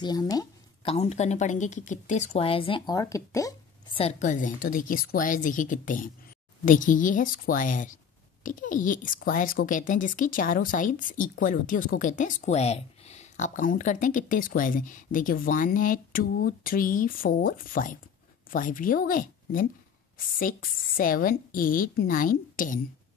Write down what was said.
इसलिए हमें काउंट करने पड़ेंगे कि कितने स्क्वायर्स हैं और कितने सर्कल्स हैं। तो देखिए स्क्वायर्स देखिए कितने हैं। देखिए ये है स्क्वायर, ठीक है, ये स्क्वायर्स को कहते हैं जिसकी चारों साइड्स इक्वल होती है उसको कहते हैं स्क्वायर। आप काउंट करते हैं कितने स्क्वायर्स हैं। देखिए 1 है, 2 3 4 5, 5 ये हो गए, then 6 7 8 9 10।